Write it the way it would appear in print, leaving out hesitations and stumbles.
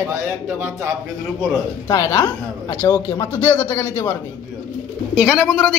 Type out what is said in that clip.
ভাই একটা বাচ্চা হাফ কেজির উপর হয়। তাই না? হ্যাঁ। আচ্ছা ওকে, মাত্র 2000 টাকা নিতে পারবে। এখানে বন্ধুরা।